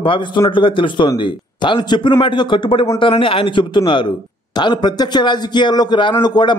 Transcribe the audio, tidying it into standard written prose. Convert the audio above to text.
భావిస్తున్నట్లుగా తెలుస్తోంది. తాను చెప్పిన మాటకు కట్టుబడి ఉంటానని ఆయన చెబుతున్నారు. తాను ప్రత్యక్ష రాజకీయాల్లోకి రానని కూడా.